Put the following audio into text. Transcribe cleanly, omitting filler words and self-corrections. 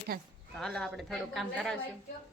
તો હાલો, આપણે થોડુંક કામ કરાવશું.